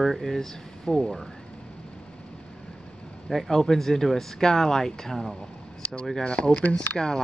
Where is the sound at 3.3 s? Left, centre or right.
Centre.